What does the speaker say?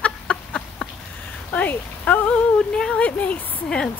Like, oh, now it makes sense.